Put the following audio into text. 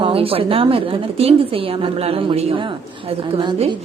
பண்ணாம இருக்கிறது, தீங்கு செய்யாம நம்மளால முடியும். அதுக்கு வந்து.